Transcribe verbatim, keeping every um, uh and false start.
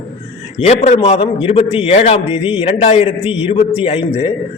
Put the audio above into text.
April மாதம் இருபத்தி ஏழாம் தேதி இரண்டாயிரத்தி இருபத்தி ஐந்து.